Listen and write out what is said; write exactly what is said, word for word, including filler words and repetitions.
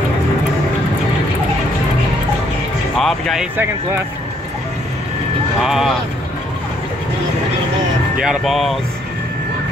Ah, we got eight seconds left. Ah. You out of balls.